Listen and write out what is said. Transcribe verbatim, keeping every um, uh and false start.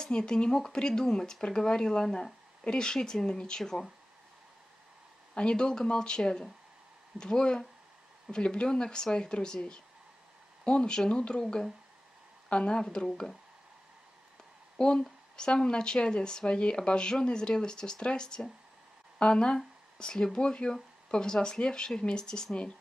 Ты не мог придумать, — проговорила она, — решительно ничего. Они долго молчали, двое влюбленных в своих друзей. Он в жену друга, она в друга. Он в самом начале своей обожженной зрелостью страсти, а она с любовью, повзрослевшей вместе с ней.